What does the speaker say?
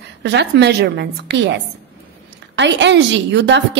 رجعت measurement قياس. Ing يضاف.